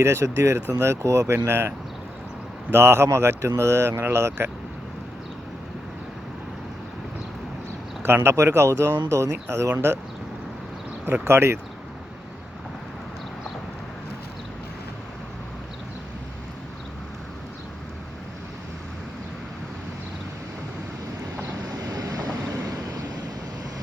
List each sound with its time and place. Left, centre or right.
0.0 s speech: right
1.5 s speech: right
8.0 s speech: right
11.3 s speech: right
21.8 s vehicle: right